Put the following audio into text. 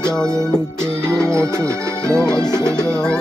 Down anything you want to. No, I said that.